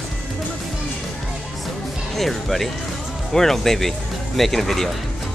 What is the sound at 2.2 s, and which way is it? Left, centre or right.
Speech, centre.